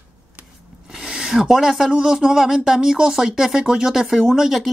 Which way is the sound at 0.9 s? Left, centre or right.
Right.